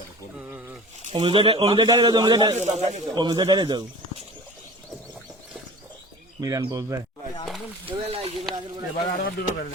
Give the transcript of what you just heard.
অমিতে ডালে দাও, অমিতে ডালে দাও। মিলান বলবে। এবার আরো।